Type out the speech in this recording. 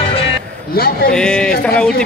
Esta es la última.